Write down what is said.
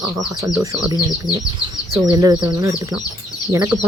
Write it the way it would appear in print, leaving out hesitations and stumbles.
ஆஹா சந்தோஷம் அப்படின்னு நினைப்பீங்க. ஸோ எந்த விதத்தை வேணாலும் எடுத்துக்கலாம். எனக்கு.